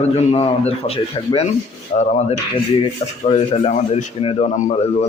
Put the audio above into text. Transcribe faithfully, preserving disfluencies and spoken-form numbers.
জন্য আমাদের পাশেই থাকবেন। আর আমাদেরকে দিয়ে কাজ করে চাইলে আমাদের স্ক্রিনে দেওয়া নাম্বারে যোগাযোগ।